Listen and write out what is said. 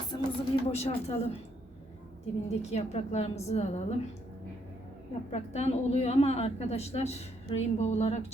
Saksımızı bir boşaltalım. Dibindeki yapraklarımızı da alalım. Yapraktan oluyor ama arkadaşlar, rainbow olarak.